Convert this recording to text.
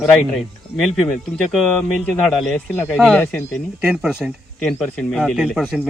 Right, male female. तुमच्या मेलचे झाड आले असतील ना, काही दिले असेल त्यांनी? 10%. 10% मेल दिलेले. 10%.